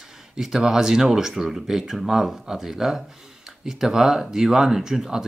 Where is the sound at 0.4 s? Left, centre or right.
Centre.